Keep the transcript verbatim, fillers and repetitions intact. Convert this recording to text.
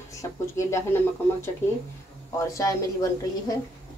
सब कुछ गिर है, नमक वमक चटनी। और चाय मेरी बन रही है।